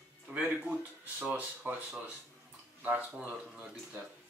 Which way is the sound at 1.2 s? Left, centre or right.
Centre.